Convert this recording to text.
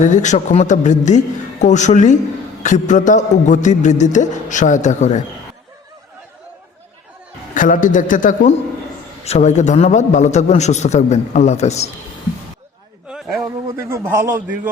শারীরিক সক্ষমতা বৃদ্ধি, কৌশলী ক্ষিপ্রতা ও গতি বৃদ্ধিতে সহায়তা করে। খেলাটি দেখতে থাকুন। সবাইকে ধন্যবাদ। ভালো থাকবেন, সুস্থ থাকবেন। আল্লাহ হাফেজ। এই অনুভূতি খুব ভালো। দীর্ঘ।